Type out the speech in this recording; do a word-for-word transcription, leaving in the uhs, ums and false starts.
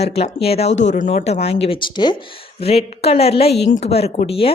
இருக்கலாம். ஏதாவது ஒரு நோட்டை வாங்கி வச்சுட்டு ரெட் கலரில் இங்க் வரக்கூடிய.